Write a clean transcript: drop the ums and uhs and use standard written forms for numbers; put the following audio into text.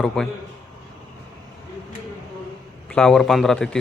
रुपये. फ्लावर 15 ते 30.